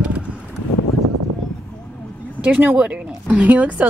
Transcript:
There's no water in it. You look so